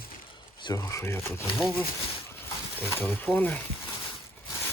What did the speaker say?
Всього, що я тут замовив. То телефони.